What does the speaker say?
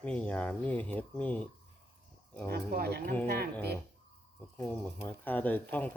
มีหญ้ามีเห็ดมี หาพ้อหยังนำทางติ บักฮูบักหอย ข้าได้ทอง